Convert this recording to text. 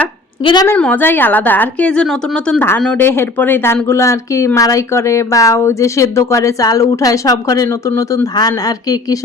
গ্রামের মজাই আলাদা আর কি। এই যে নতুন নতুন ধান ওঠে, এরপরে এই ধানগুলো আর কি মাড়াই করে বা ওই যে সেদ্ধ করে চাল উঠায়, সব ঘরে নতুন নতুন ধান আর কি। কি।